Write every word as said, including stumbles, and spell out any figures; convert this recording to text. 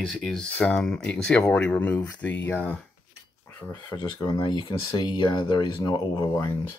Is, is um, you can see I've already removed the, uh, if I just go in there, you can see uh, there is no overwind.